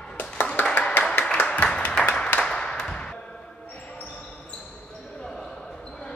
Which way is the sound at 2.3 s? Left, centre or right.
Centre.